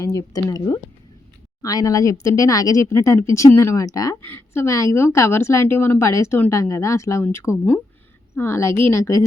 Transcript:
అని చెప్తున్నారు. ఆయన అలా చెప్తుంటే నాకే చెప్పినట్టు అనిపించింది అనమాట. So maximum covers లాంటివి మనం పడేస్తూ ఉంటాం కదా, అసలు ఉంచుకోము. అలాగే ఈ నెక్లెస్.